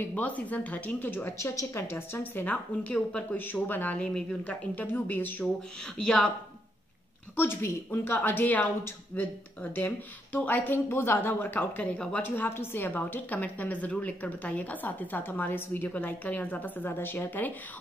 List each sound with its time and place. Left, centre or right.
0.1 s speech: centre
1.4 s speech: left; by 4.6 s centre
4.7 s speech: left
5.9 s a woman's voice: centre
7.3 s speech: left